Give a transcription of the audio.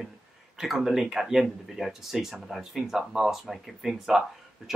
Click on the link at the end of the video to see some of those things like mask making, things like the